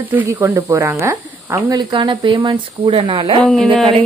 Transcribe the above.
தூக்கி கொண்டு போறாங்க. அவங்களுக்கான பேமெண்ட்ஸ் கூடனால இந்த கடை.